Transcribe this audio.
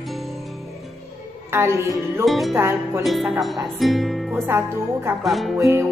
Ale lopital pou konnen sa k ap pase. Konsa tou, ou kapab wè.